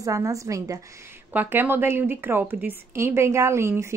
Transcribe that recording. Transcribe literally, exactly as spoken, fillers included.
Nas vendas. Qualquer modelinho de cropped em bengaline.